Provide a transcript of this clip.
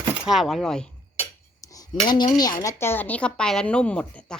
ข้าวอร่อย เนื้อเหนียวเหนียวๆนะเจออันนี้เข้าไปแล้วนุ่มหมดจ้ะ